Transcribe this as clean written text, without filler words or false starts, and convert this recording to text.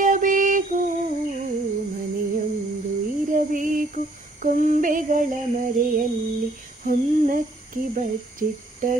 ಬೇಕು ಮನೆಯೊಂದು ಇರಬೇಕು, ಕೊಂಬೆಗಳ ಮರೆಯಲ್ಲಿ ಹೊನ್ನಕ್ಕಿ ಬಚ್ಚಿಟ್ಟ.